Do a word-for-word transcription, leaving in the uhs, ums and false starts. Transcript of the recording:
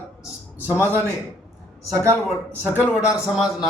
समाजाने सकाल व सकल वडार समाज.